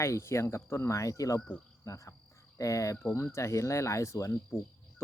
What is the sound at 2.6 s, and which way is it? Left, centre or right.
Speech, left.